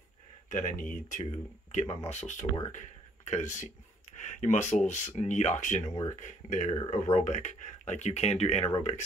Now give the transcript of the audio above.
that I need to get my muscles to work, because your muscles need oxygen to work. They're aerobic. Like, you can't do anaerobic.